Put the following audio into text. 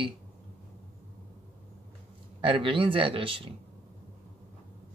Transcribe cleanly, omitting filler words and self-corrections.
40 زائد 20.